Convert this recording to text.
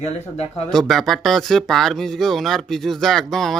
গেলে সব দেখা হবে। তো ব্যাপারটা হচ্ছে পাওয়ার মিউজিকের ওনার পীযূষ দা একদম।